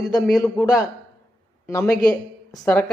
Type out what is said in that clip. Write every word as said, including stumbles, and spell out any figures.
ಓದಿದ ಮೇಲೂ ಕೂಡ ನಮಗೆ ಸರ್ಕಾರ.